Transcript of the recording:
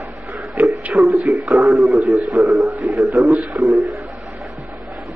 एक छोटी सी कहानी मुझे स्मरण आती है। दमिश्क में।